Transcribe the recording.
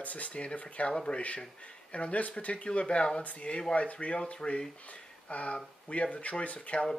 That's the standard for calibration. And on this particular balance, the AY303, we have the choice of